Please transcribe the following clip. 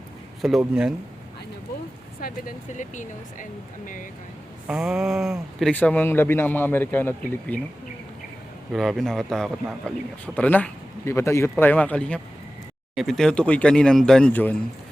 Sa loob niyan? Ano, both, sabi doon, Filipinos and Americans. Ah, pinagsamang labi ng mga Amerikano at Pilipino. Grabe, nakakatakot, mga kalingap. So tara na, lipat na, ikot pa tayo, mga kalingap. Yung tinutukoy kaninang dungeon,